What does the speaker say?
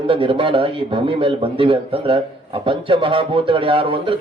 ನಿರ್ಮಾಣ ಆಗಿ ಭೂಮಿ ಮೇಲೆ ಬಂದಿವೆ ಅಂತಂದ್ರ ಆ ಪಂಚಮಹಾಭೂತಗಳು ಯಾರು ಅಂದ್ರೆ.